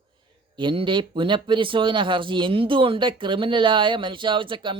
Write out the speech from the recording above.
എന്റെ പുനഃപരിശോധന ഹർജി എന്തുകൊണ്ട് ക്രിമിനലായ മനുഷ്യാവകാശ